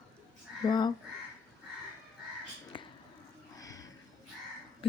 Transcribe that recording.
Wow.